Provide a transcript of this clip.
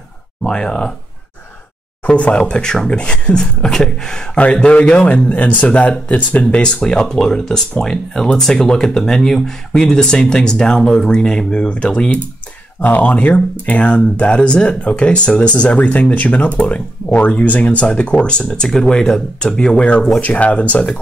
my profile picture I'm going to use. Okay, all right, there we go. And so that it's been basically uploaded at this point. And let's take a look at the menu. We can do the same things: download, rename, move, delete on here, and that is it. Okay, so this is everything that you've been uploading or using inside the course, and it's a good way to be aware of what you have inside the